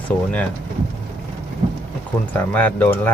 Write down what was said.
0เนี่ย คุณสามารถโดนลาก